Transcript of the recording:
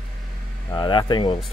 That thing will